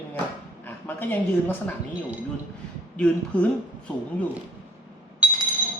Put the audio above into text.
ไงอ่ะมันก็ยังยืนลักษณะนี้อยู่ ยืนพื้นสูงอยู่